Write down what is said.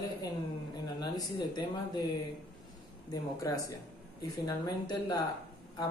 En análisis de temas de democracia. Y finalmente la